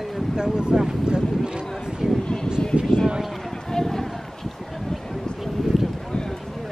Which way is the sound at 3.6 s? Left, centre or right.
Centre.